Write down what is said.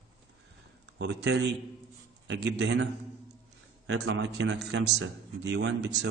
وبالتالي أجيب ده هنا، هيطلع معاك هنا 5 D 1 بتساوي.